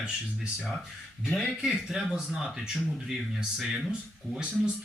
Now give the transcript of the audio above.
60, для яких треба знати, чому дорівнює синус, косинус.